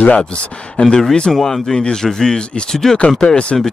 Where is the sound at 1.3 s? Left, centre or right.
Centre.